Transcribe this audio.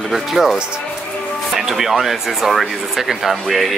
Little bit closed. And to be honest, it's already the second time we are here.